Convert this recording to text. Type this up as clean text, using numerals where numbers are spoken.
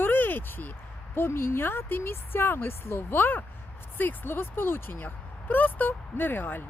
До речі, поміняти місцями слова в цих словосполученнях просто нереально.